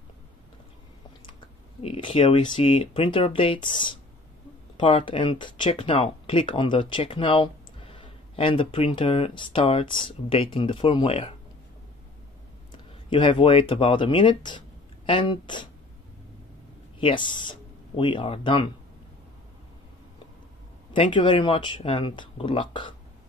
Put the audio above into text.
Here we see printer updates part and check now. Click on the check now and the printer starts updating the firmware. You have wait about a minute and yes, we are done. Thank you very much and good luck.